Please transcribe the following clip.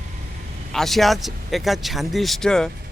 अशाच एका छांदिष्ट.